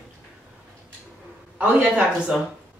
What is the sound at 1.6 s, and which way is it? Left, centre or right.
Speech, centre.